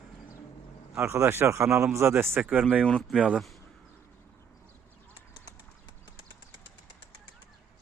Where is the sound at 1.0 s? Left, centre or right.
Right.